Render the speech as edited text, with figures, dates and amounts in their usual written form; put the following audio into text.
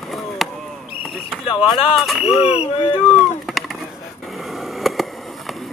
J'ai fini là, voilà. Ridou.